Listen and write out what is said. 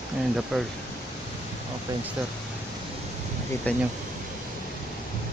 Ayan, The Pearl. Mga Friendster. Nakita nyo.